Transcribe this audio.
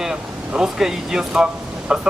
«Русское единство».